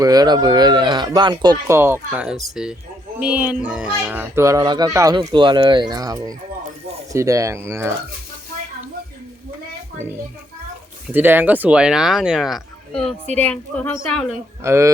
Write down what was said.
เบอร์ระเบอร์นะฮะบ้านกกอกนะ FC เมน นี่นะตัวเรา199ทุกตัวเลยนะครับผม สีแดงนะฮะ สีแดงก็สวยนะเนี่ย เออ สีแดงตัวเท่าเจ้าเลย เออ